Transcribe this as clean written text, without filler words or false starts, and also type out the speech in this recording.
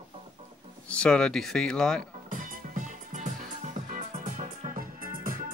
Solar defeat light.